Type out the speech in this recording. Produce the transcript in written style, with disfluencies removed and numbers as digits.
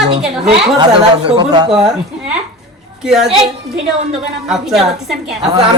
কেন? হ্যাঁ? লক্ষ্য চালা, সবুর কর। হ্যাঁ? কি আছে? এই ভিডিও বন্ধ করেন, আপনি ভিডিও করতেছেন কেন? আচ্ছা।